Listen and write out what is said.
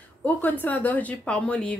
O condicionador de Palmolive.